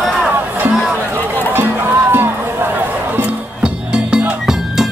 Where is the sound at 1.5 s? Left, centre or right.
Right.